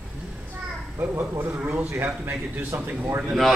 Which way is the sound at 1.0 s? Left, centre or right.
Right.